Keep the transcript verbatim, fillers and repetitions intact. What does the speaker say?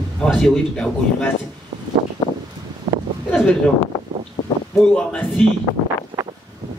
Hawa sio wetu na huko university. That's very wrong. Moyo wa Masihi.